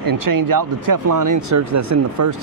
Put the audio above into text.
And change out the Teflon inserts that's in the first